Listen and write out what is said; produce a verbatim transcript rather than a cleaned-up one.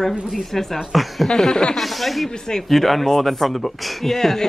Everybody says that. I people say You'd earn more than from the books. Yeah.